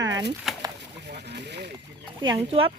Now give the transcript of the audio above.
าร เสียงจวบ